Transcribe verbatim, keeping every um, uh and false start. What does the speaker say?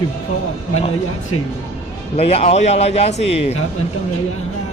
ถึงฟอกมันระยะสี่ ระยะอ๋อยาระยะสี่ ครับ มันต้องระยะห้า